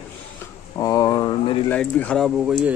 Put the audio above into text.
और मेरी लाइट भी ख़राब हो गई है।